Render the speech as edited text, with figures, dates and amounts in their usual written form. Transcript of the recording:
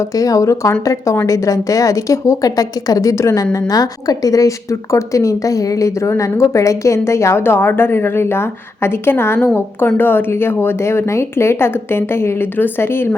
ಅವರು ಕಾಂಟ್ರಾಕ್ಟ್ ತೊಗೊಂಡಿದ್ರಂತೆ, ಅದಕ್ಕೆ ಹೂ ಕಟ್ಟೋಕ್ಕೆ ಕರೆದಿದ್ರು ನನ್ನನ್ನು. ಹೂ ಕಟ್ಟಿದರೆ ಇಷ್ಟು ದುಡ್ಡು ಕೊಡ್ತೀನಿ ಅಂತ ಹೇಳಿದರು. ನನಗೂ ಬೆಳಗ್ಗೆಯಿಂದ ಯಾವುದು ಆರ್ಡರ್ ಇರಲಿಲ್ಲ, ಅದಕ್ಕೆ ನಾನು ಒಪ್ಕೊಂಡು ಅವ್ರಿಗೆ ಹೋದೆ. ನೈಟ್ ಲೇಟ್ ಆಗುತ್ತೆ ಅಂತ ಹೇಳಿದರು. ಸರಿ ಇಲ್ಲಿ.